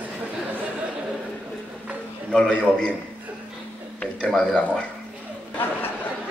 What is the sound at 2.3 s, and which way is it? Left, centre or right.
Speech, centre.